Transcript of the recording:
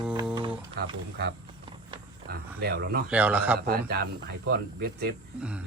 ครับผมครับ อ่ะแล้วแล้วเนาะ แล้วล่ะครับผม พระอาจารย์ให้พรเบ็ดเสร็จ